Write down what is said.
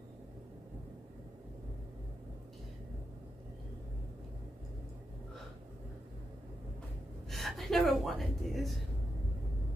I never wanted this.